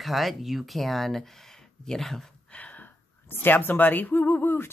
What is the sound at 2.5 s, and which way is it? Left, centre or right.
Gasp, left.